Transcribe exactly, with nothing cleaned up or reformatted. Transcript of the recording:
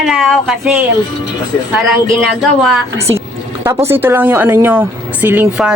Araw kasi parang ginagawa. Sige. Tapos ito lang yung ano nyo, ceiling fan.